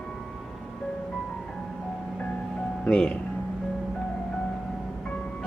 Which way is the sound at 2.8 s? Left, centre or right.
Centre.